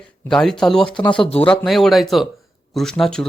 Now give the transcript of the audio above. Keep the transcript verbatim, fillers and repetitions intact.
गाडी चालू असताना असं जोरात नाही ओरडायचं. कृष्णा चिडू.